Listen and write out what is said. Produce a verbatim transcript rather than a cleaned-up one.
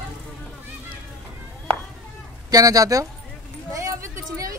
कहना चाहते हो? नहीं, अभी कुछ नहीं, अभी।